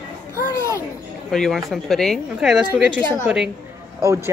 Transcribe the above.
Pudding. Oh, you want some pudding? Okay, let's go get you some pudding. Oh,